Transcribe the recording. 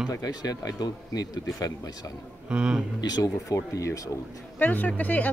Like I said, I don't need to defend my son. He's over 40 years old. Pero sir, kasi ang